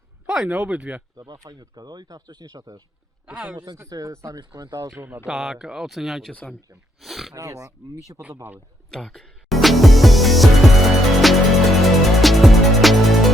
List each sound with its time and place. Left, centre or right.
0.3 s speech: centre
1.2 s speech: right
3.2 s speech: right
3.8 s speech: right
5.0 s speech: right
5.3 s speech: centre
7.3 s speech: right
8.9 s music: centre